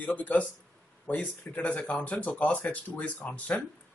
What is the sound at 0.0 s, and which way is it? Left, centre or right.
Speech, left.